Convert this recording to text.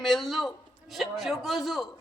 મેલું શું કહું છું?